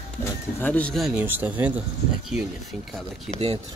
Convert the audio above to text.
Ela tem vários galinhos, tá vendo? Aqui, olha, fincado aqui dentro.